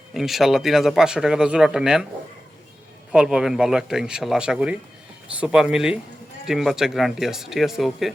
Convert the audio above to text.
ইনশাল্লাহ 3500 টাকাতে জোড়াটা নেন, ফল পাবেন ভালো একটা ইনশাল্লাহ আশা করি। সুপার মিলি, ডিম বাচ্চা গ্যারান্টি আছে, ঠিক আছে, ওকে।